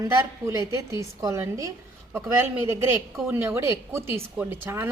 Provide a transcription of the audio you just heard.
మందార పూలు అయితే తీసుకోవాలండి. ఒకవేళ మీ దగ్గర ఎక్కువ ఉన్నా కూడా ఎక్కువ తీసుకోండి, చాలా.